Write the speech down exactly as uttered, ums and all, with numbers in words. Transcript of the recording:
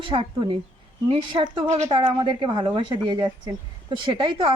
স্বার্থ নেই, নিঃস্বার্থভাবে তারা আমাদেরকে ভালোবাসা দিয়ে যাচ্ছেন। তো সেটাই তো।